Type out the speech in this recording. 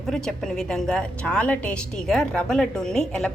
ఎవరు చెప్పని విధంగా చాలా టేస్టీగా రవ్వ లడ్డూల్ని ఎలా